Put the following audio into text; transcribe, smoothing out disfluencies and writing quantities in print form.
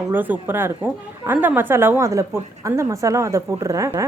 அவ்வளோ சூப்பராக இருக்கும். அந்த மசாலாவும் அதை போட்டுடுறேன்.